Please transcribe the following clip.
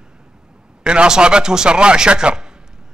إن أصابته سراء شكر.